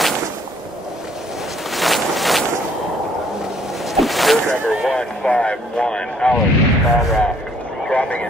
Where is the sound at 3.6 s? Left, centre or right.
Centre.